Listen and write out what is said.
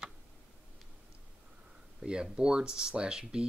But yeah, boards slash B